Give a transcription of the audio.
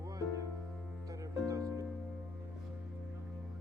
Та реабілітацію.